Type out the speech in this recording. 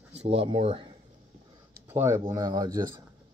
It's a lot more pliable now. I just